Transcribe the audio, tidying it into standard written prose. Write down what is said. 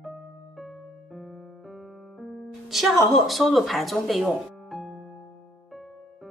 切好后收入盘中备用。